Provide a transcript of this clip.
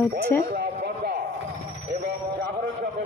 হচ্ছে।